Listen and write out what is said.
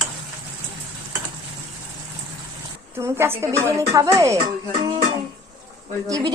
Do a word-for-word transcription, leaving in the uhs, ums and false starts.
তুমি কি আজকে বিরিয়ানি খাবে? কি?